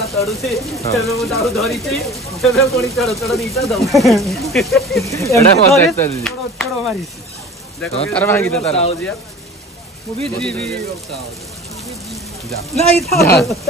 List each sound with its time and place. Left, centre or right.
0.0 s speech: centre
8.6 s speech: centre
10.4 s speech: centre
11.8 s a sound: centre
13.2 s speech: centre